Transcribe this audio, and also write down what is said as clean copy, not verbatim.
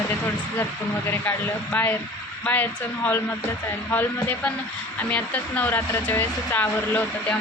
थोडंसं झटकून वगैरे काढलं. बाहेरचं हॉलमधलंच आहे. हॉलमध्ये पण आम्ही आत्ताच नवरात्राच्या वेळेसच आवरलं होतं. त्या.